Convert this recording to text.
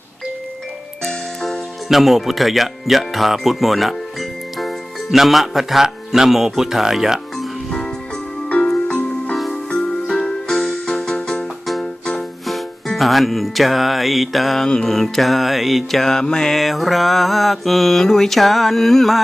นะโมพุทธายะ ยะถาพุทโมนะ นะมะพะทะ นะโมพุทธายะ มั่นใจตั้งใจจะไม่รักด้วยฉันม